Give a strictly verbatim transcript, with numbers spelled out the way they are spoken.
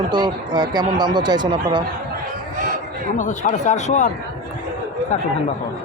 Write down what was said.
তো আহ, কেমন দাম দর চাইছেন আপনারা? আমরা তো সাড়ে চারশো আর চারশো ভাঙবা।